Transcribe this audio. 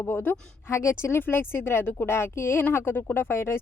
ಹಾಗೆ chilli flakes ಇದ್ದರೆ ಅದು ಕೂಡ ಹಾಕಿ. ಏನು ಹಾಕೋದು ಕೂಡ ಫ್ರೈಡ್ ರೈಸ್.